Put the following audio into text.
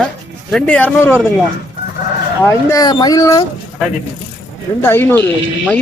ரெண்டு 200 வருதுங்களா? இந்த மயில்னா ரெண்டு 500. மயில்.